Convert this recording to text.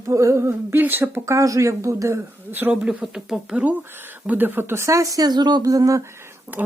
Більше покажу, як буде, зроблю фото по перу, буде фотосесія зроблена.